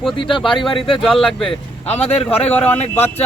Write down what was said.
প্রতিটা বাড়ি বাড়িতে জল লাগবে। আমাদের ঘরে ঘরে অনেক বাচ্চা।